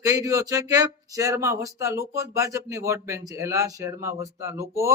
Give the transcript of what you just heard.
કહી રહ્યો છે કે શહેરમાં વસતા લોકો જ ભાજપની વોટ બેંક છે. એલા, શહેરમાં વસતા લોકો.